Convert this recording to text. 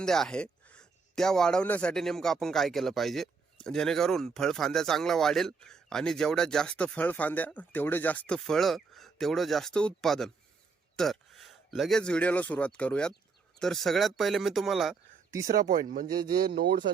आहे त्या वाढवण्यासाठी नेमकं आपण काय केलं पाहिजे, जेणेकरून फळफांद्या चांगला वाढेल आणि जेवढ्या जास्त फळफांद्या तेवढे जास्त फळं, तेवढं जास्त उत्पादन. तर लगेच व्हिडिओला सुरुवात करूयात. तर सगळ्यात पहिले मी तुम्हाला तिसरा पॉईंट म्हणजे जे नोड्स.